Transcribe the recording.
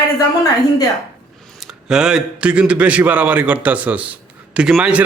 বাইরে যাবো না হিন্দা। এই, তুই কিন্তু বেশি বাড়াবাড়ি করতাছস। তুই কি মানুষের